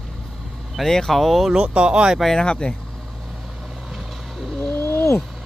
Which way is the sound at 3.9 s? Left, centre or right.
Centre.